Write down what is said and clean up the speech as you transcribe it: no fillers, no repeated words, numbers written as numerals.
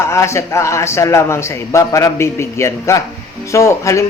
Aasa at aasa lamang sa iba para bibigyan ka. So, halimbawa,